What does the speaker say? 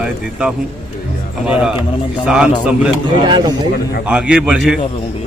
देता हूं। हमारा किसान समृद्ध हो, आगे बढ़े।